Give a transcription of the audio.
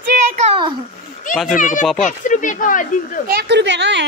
5 रुपियाँको पपर। 5 रुपियाँको दिन्छु। 1 रुपियाँको।